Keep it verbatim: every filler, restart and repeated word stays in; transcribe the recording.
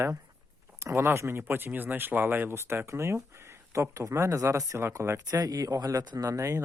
Вона ж мені потім і знайшла Лейлу з Текною. Тобто в мене зараз ціла колекція, і огляд на неї.